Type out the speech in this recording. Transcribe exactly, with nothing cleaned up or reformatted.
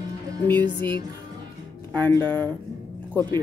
Music and uh, copyright.